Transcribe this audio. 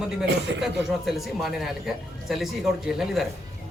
ಮಂದಿ ಮೇಲೆ ಸಹಿತ ದೋಷ ಸಲ್ಲಿಸಿ ಮಾನ್ಯ ನ್ಯಾಯಾಲಯಕ್ಕೆ ಸಲ್ಲಿಸಿ ಈಗ ಅವರು ಜೈಲಿನಲ್ಲಿದ್ದಾರೆ.